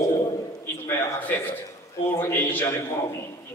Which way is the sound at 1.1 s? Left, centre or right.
Left.